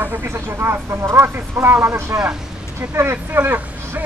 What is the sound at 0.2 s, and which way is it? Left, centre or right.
Speech, right.